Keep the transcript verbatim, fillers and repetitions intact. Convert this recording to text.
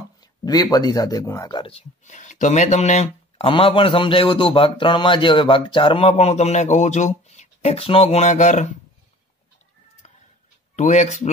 દ્વિપદી સાથે ગુણાકાર છે. તો મેં તમને આમાં પણ સમજાવ્યું હતું ભાગ ત્રણમાં, જે હવે ભાગ ચારમાં પણ હું તમને કહું છું. એક્સનો ગુણાકાર ટુ એક્સ.